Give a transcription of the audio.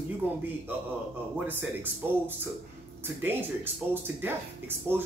You're going to be, what it said, exposed to danger, exposed to death, expose.